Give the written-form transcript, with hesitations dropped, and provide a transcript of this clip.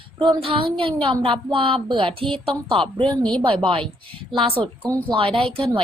รวมทั้งยังยอมรับว่าเบื่อที่ต้องตอบเรื่องนี้บ่อยๆ ล่าสุดกุ้งพลอยได้เคลื่อนไหว